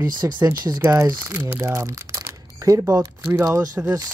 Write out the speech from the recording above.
36 inches, guys, and paid about $3 for this.